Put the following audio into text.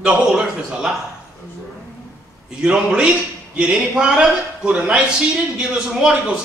The whole earth is alive. If you don't believe it, get any part of it, put a nice seed in, give it some water, you're going to